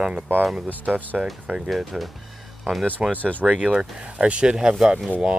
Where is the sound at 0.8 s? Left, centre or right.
Right.